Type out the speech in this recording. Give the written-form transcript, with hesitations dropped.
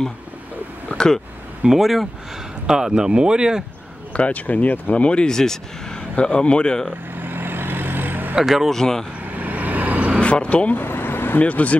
К морю, а на море качка нет. На море здесь море огорожено фортом между землей.